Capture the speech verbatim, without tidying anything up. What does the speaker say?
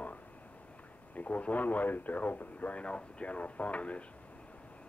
And of course, one way that they're hoping to drain off the general fund is.